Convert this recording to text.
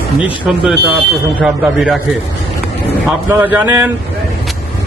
নিঃসন্দেহে তার প্রশংসার দাবি রাখে। আপনারা জানেন।